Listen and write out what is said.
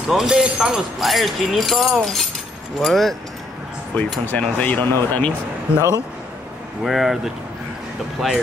¿Dónde están los pliers, Chinito? What? Well, you're from San Jose, you don't know what that means? No. Where are the pliers?